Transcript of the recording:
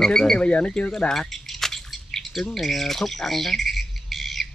Trứng thì bây giờ nó chưa có đạt. Trứng này thúc ăn đó.